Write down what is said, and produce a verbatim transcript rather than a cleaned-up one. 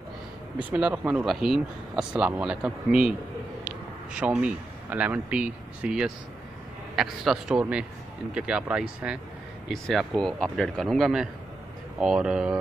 बिस्मिल्लाहिर्रहमानिर्रहीम, अस्सलाम वालेकुम। Mi Xiaomi eleven T series extra store में इनके क्या प्राइस हैं, इससे आपको अपडेट करूंगा मैं। और।